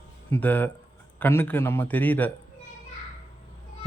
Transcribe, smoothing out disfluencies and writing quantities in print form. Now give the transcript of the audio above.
இந்த கண்ணுக்கு நம்ம தெரிகிற.